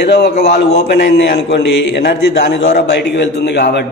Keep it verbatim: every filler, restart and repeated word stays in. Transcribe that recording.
ఏదో ఒక valve open అయింది అనుకోండి, ఎనర్జీ దాని ద్వారా బయటికి వెళ్తుంది కాబట్టి.